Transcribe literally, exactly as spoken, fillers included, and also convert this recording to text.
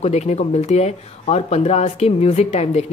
देखने को मिलती है और पंद्रह आवर्स की म्यूजिक टाइम देखने।